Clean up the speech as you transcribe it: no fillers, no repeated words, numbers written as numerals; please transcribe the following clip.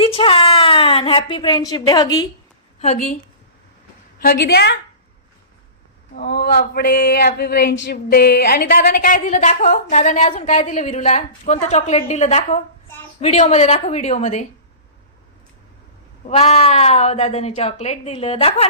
छान. Happy friendship day. Huggy, huggy, huggy द्या. ओ बापडे, happy friendship day. आणि दादाने काय दिलं दाखव. दादाने अजून काय दिलं विरूला? कोणतं चॉकलेट दिलं दाखव व्हिडिओमध्ये, दाखव व्हिडिओमध्ये. वाव, दादाने चॉकलेट दिलं, दाखव.